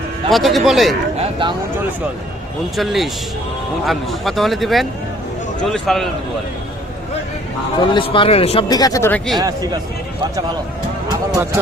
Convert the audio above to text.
কত কি বলে? হ্যাঁ, দাম 39 করে। 39। আর কত হলে দিবেন? 40 পার হলে দেবো আর কি। 40 পার হলে। সব ঠিক আছে তো নাকি? হ্যাঁ, ঠিক আছে, বাচ্চা ভালো। বাচ্চা।